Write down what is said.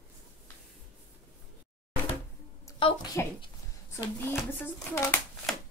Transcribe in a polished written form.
Okay, so this is the kit.